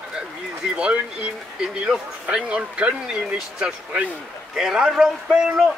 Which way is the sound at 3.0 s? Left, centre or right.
Centre.